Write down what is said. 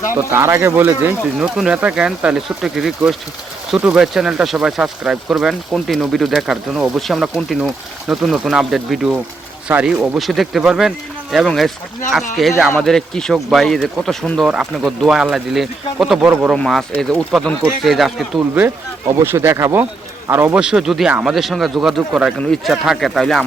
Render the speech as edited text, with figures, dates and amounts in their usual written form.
তো তার আগে বলে দিই, যদি নতুন হয়ে থাকেন তাহলে ছোট্ট একটি রিকোয়েস্ট, ছোটো ভাইয়ের চ্যানেলটা সবাই সাবস্ক্রাইব করবেন কন্টিনিউ ভিডিও দেখার জন্য। অবশ্যই আমরা কন্টিনিউ নতুন নতুন আপডেট ভিডিও সারি অবশ্যই দেখতে পারবেন। এবং আজকে এই যে আমাদের এক কৃষক ভাই, এই যে কত সুন্দর আপনাকে দোয়া আল্লাহ দিলে কত বড় বড় মাছ এই যে উৎপাদন করছে, এই যে আজকে তুলবে, অবশ্যই দেখাবো। আর অবশ্যই যদি আমাদের সঙ্গে যোগাযোগ করার কোনো ইচ্ছা থাকে তাহলে।